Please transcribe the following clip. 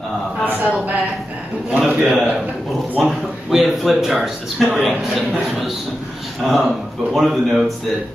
I'll settle back then. One of the one We had flip charts this morning, so this was. But one of the notes that